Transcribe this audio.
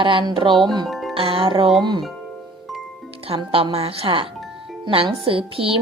รันรม อารมณ์ คำต่อมาค่ะ หนังสือพิมพ์